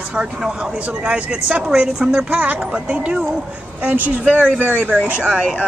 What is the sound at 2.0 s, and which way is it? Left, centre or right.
Speech, centre.